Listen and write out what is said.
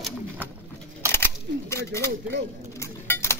Chalo, chalo.